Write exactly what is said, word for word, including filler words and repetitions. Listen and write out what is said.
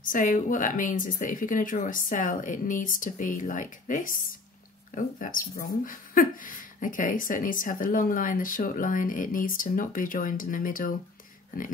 So what that means is that if you're gonna draw a cell, it needs to be like this. Oh, that's wrong. Okay, so it needs to have the long line, the short line, it needs to not be joined in the middle, and it